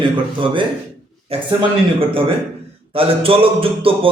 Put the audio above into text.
নির্ণয় করতে হবে, এক্সের মান নির্ণয় করতে হবে। তাহলে চলকযুক্ত।